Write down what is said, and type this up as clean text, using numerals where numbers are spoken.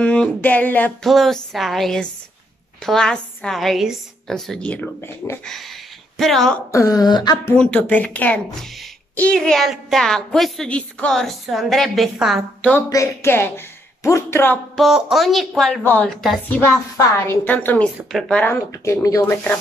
Del plus size, non so dirlo bene, però appunto perché in realtà questo discorso andrebbe fatto perché purtroppo ogni qualvolta si va a fare, intanto mi sto preparando perché mi devo mettere a